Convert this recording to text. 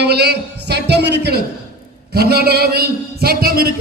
சட்டம் இருக்கிறது, கர்நாடகாவில் சட்டம் இருக்கிறது.